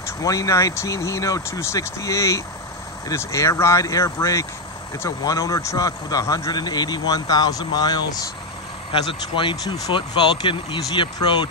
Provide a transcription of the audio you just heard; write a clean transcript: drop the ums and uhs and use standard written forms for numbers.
2019 Hino 268. It is air ride, air brake. It's a one-owner truck with 181,000 miles. Has a 22-foot Vulcan Easy Pro.